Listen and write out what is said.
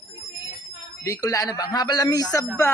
Bicolano ba? Ang haba lamisa ba?